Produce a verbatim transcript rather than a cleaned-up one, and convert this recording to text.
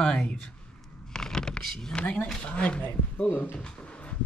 See the nine ninety-five, mate. Hold on.